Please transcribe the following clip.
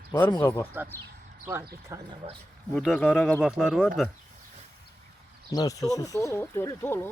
Var mı kabak? Var, bir tane var. Burada kara kabaklar var da. Bunlar susuz. Dolu dolu, dolu dolu.